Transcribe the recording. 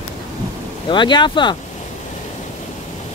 Ewa Gafa.